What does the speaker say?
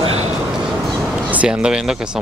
Sí, ando viendo que son